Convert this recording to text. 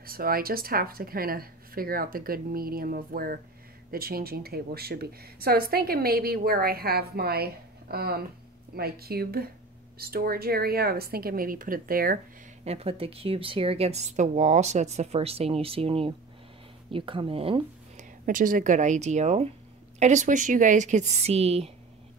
So I just have to kind of figure out the good medium of where the changing table should be. So I was thinking maybe where I have my cube storage area, I was thinking maybe put it there and put the cubes here against the wall. So that's the first thing you see when you come in, which is a good idea. I just wish you guys could see.